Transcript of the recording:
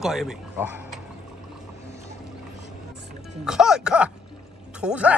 搞一杯。啊！看看土菜。